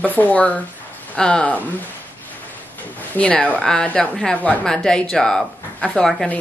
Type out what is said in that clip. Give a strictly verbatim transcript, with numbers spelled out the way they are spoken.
Before, um, you know, I don't have like my day job. I feel like I need